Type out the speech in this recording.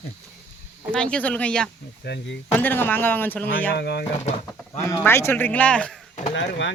Thank you சொல்லுங்க ஐயா. Thank you. வந்துடுங்க, வாங்க வாங்கன்னு சொல்லுங்க ஐயா. வாங்க வாங்கப்பா. பாய் சொல்கிறீங்களா? எல்லாரும் வாங்க.